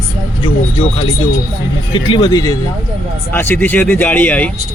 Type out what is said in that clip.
જુઓ, જુઓ, ખાલી જુઓ, કેટલી બધી છે. આ સીદી સૈયદની જાળી આવી.